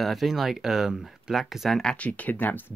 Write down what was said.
I think like Black Kazan actually kidnaps